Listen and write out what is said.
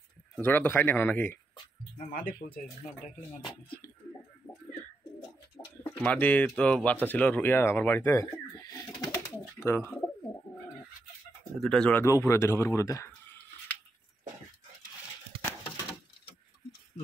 জোড়া তো খাইনি এখনো নাকি? না, মাদি ফুল চাই, দেখলে মাদি। মাদি তো বাচ্চা ছিল ইয়া আমার বাড়িতে, তো দুটা জোড়া দেবো উপরে দিয়ে, উপরে।